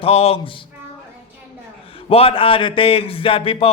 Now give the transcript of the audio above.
Tongs? Flower and candle. What are the things that people